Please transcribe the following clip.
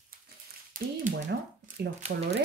Y bueno, los colores.